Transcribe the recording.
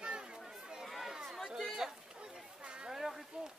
Alors réponds.